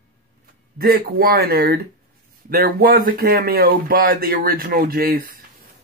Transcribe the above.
Dick Weinard. There was a cameo by the original Jace.